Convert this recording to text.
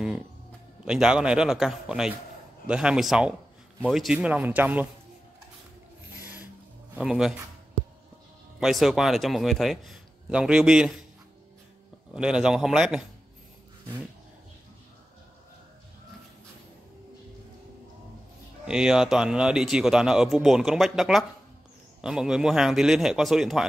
Đánh giá con này rất là cao, con này đời 26 mới 95% luôn. Đó, mọi người quay sơ qua để cho mọi người thấy dòng Ryobi này. Đây là dòng Homeless này. Thì toàn địa chỉ của Toàn là ở Vụ Bồn, Krông Bách, Đắk Lắk. Đó, mọi người mua hàng thì liên hệ qua số điện thoại.